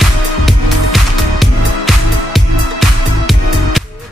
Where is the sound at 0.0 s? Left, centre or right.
Centre.